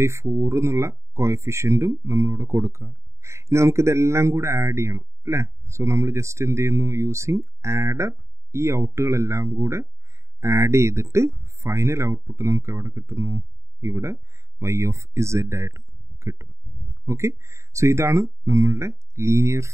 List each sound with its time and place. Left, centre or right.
0.0 s speech: right